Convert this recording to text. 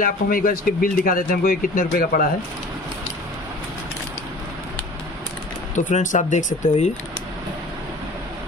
आपको हम एक बार इसके बिल दिखा देते हैं हमको ये कितने रुपए का पड़ा है। तो फ्रेंड्स आप देख सकते हो ये।